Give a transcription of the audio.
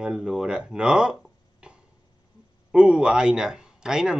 Allora, no. Aina. Aina.